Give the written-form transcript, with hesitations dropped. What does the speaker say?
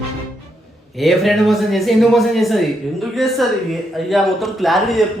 ఏ friend మోసం చేస్తే ఎందుకు మోసం చేస్తుంది? ఎందుకు చేస్తుంది అయ్యా? మొత్తం క్లారిటీ చెప్పు.